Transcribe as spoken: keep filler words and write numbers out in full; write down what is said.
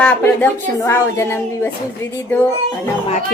આપણે દક્ષનો આવો જન્મદિવસ ઉજવી દીધો અને માખી.